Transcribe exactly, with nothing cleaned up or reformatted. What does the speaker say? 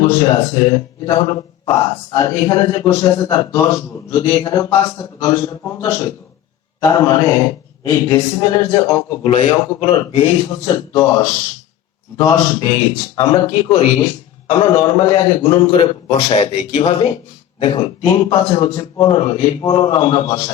বসে আছে এটা হলো পাঁচ, আর এখানে যে বসে আছে তার দশ গুণ। যদি এখানেও পাঁচ থাকতো তাহলে সেটা পঞ্চাশ হইতো। তার মানে এই ডেসিমেলের যে অঙ্কগুলো, এই অঙ্কগুলোর বেজ হচ্ছে দশ, দশ বেজ। আমরা কি করি, আমরা নর্মালি আগে গুণন করে বসায় দেই। কিভাবে? দেখুন, তিন পাঁচে হচ্ছে পনেরো, এই পনেরো আমরা বসাই।